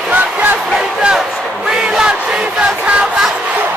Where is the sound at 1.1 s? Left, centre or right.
Centre.